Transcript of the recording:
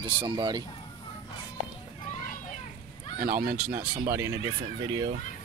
To somebody, and I'll mention that somebody in a different video.